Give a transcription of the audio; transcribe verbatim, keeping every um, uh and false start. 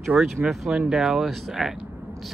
George Mifflin Dallas at.